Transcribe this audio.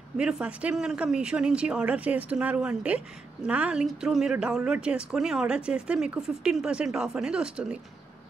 మీరు first time కనుక మీషో నుంచి ఆర్డర్ చేస్తున్నారు అంటే నా లింక్ త్రూ మీరు డౌన్లోడ్ చేసుకొని ఆర్డర్ చేస్తే మీకు 15% ఆఫ్ అనేది వస్తుంది.